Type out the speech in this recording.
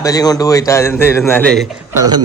ബലി കൊണ്ടുപോയിട്ട് ആദ്യം തരുന്നാലേ വെള്ളം.